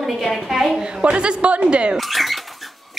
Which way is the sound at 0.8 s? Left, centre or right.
Centre.